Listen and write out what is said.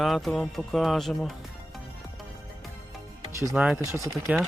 То вам покажемо. Чи знаєте, що це таке?